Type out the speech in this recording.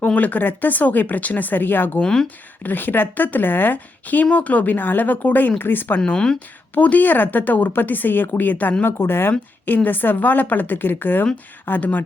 உங்களுக்கு இரத்த சோகை பிரச்சனை சரியாகும். ரத்தத்தில் ஹீமோகுளோபின் அளவை கூட இன்க்ரீஸ் பண்ணும். புதிய ரத்தத்தை உற்பத்தி செய்யக்கூடிய தன்மை கூட இந்த செவ்வாழை பழத்துக்கு இருக்குது. அது மட்டும்.